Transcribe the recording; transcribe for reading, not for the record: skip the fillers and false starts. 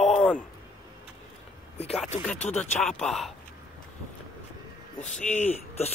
On. We got to get to the chopper. You see, the